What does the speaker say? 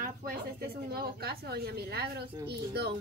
Ah, pues este es un nuevo caso, doña Milagros y don.